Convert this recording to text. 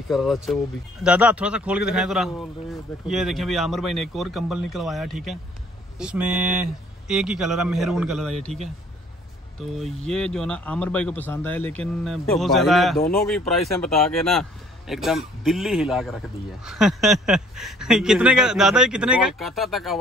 Colour अच्छा वो भी। दादा, आप थोड़ा सा खोल के दिखाएं थोड़ा। ये देखें भाई, आमिर भाई ने एक और कंबल निकलवाया, ठीक है। इसमें एक ही कलर है, मेहरून कलर है ये, ठीक है। तो ये जो है ना आमिर भाई को पसंद आया, लेकिन बहुत ज़्यादा दोनों की प्राइसें बता के ना एकदम दिल्ली हिला के रख दी है। कितने का दादा, ये कितने का? कोलकाता तक।